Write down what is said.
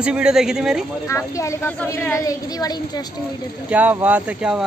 सी video देखी थी मेरी? आपकी हेलीकॉप्टर वीडियो देखी थी, बड़ी इंटरेस्टिंग वीडियो थी। क्या बात है, क्या बात।